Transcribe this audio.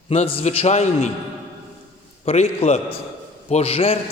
Надзвичайний приклад пожертви.